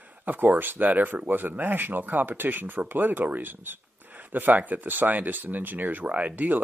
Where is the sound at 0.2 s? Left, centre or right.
Right.